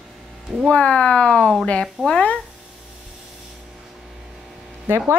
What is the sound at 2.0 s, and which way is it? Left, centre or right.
Speech, centre.